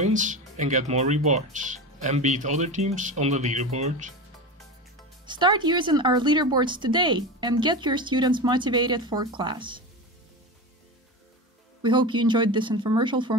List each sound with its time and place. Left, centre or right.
0.0 s speech: right
5.2 s speech: centre
11.8 s speech: centre